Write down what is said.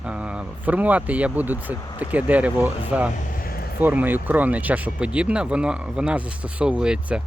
Формувати я буду це таке дерево за формою крони чашоподібна. Вона застосовується.